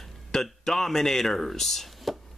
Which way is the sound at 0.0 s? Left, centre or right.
Centre.